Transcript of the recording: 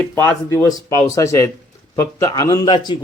5 दिवस पावसाचे आहेत, फक्त आनंदाची.